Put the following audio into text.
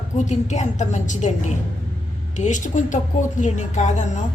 తక్కువ తింటే అంత మంచిదండి. టేస్ట్ కొంచెం తక్కువ అవుతుందండి, నేను కాదన్నాం.